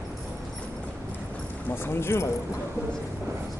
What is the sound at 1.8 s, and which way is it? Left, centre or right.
Speech, left.